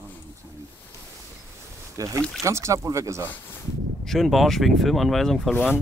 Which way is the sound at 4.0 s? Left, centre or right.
Centre.